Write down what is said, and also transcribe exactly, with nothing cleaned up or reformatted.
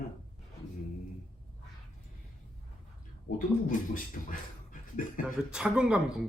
음, 어떤 부분이 멋있던 거예요? 그 착용감이 궁금.